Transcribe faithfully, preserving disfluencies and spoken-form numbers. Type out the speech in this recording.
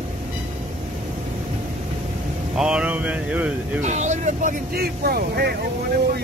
Oh no, man, it was it was. Oh, look at the fucking Jeep, bro. Hey, oh,